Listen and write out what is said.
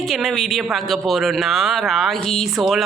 என்ன வீடியோ பார்க்க போகிறோன்னா, ராகி சோளம்.